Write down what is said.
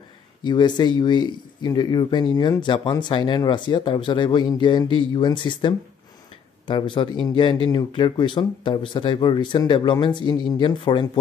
USA, European Union, Japan, China and Russia. তাৰপিছত আহিব India and the UN system, তাৰপিছত India and the nuclear question, তাৰপিছত আহিব recent developments in Indian foreign.